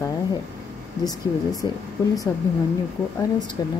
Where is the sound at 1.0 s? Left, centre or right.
Centre.